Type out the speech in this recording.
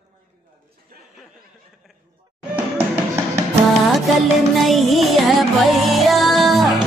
पागल नहीं है भैया।